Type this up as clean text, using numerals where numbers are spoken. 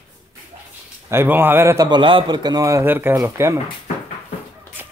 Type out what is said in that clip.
Ahí vamos a ver esta volada porque no va a hacer que se los quemen.